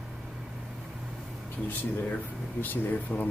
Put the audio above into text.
Can you see the air? You see the airfield on